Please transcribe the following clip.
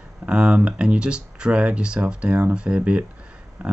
And you just drag yourself down a fair bit.